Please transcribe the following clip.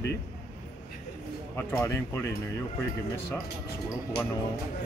Batwala enkola eno ey'okwegemesa tusobole okuba.